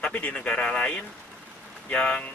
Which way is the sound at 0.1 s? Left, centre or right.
Left.